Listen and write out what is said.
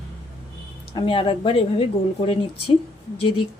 আমি আর একবার এভাবে গোল করে নিচ্ছি। যেদিক।